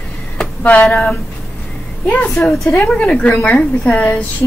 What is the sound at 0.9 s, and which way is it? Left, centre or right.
A woman's voice, left.